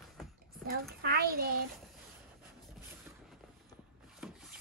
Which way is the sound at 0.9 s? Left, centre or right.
Right.